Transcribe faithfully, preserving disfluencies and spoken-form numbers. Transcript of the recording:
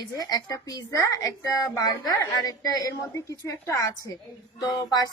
এই যে একটা পিৎজা, একটা বার্গার আর একটা এর মধ্যে কিছু একটা আছে। তো।